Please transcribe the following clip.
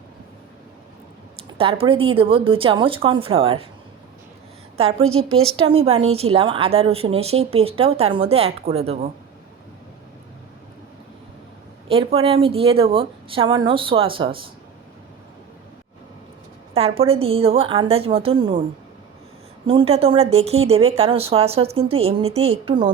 তারপরে দিয়ে দেবো 2 চামচ কর্নফ্লাওয়ার। তারপরে যে পেস্টটা আমি বানিয়েছিলাম আদা রসুনের, সেই পেস্টটাও তার মধ্যে অ্যাড করে দেবো। এরপরে আমি দিয়ে দেবো সামান্য সোয়া সস। তারপরে দিয়ে দেবো আন্দাজ মতো নুন। নুনটা তোমরা দেখেই দেবে, কারণ সোয়া সস কিন্তু এমনিতেই একটু।